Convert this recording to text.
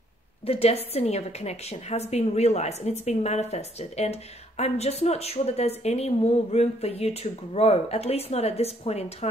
The destiny of a connection has been realized and it's been manifested. And I'm just not sure that there's any more room for you to grow, at least not at this point in time.